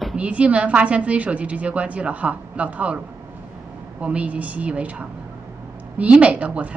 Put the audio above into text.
你一进门发现自己手机直接关机了哈，老套路，我们已经习以为常了。你美的我才。